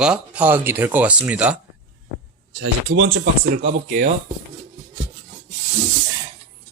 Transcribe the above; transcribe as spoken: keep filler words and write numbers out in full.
파악이 될 것 같습니다. 자, 이제 두 번째 박스를 까볼게요.